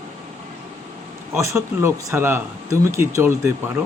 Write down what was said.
অসৎ লোক ছাড়া তুমি কি চলতে পারো?